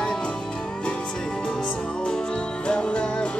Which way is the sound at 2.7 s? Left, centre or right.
Centre.